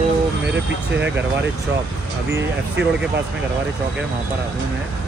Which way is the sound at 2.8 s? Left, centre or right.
Right.